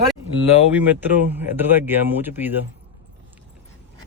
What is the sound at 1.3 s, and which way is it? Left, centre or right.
A man's voice, centre.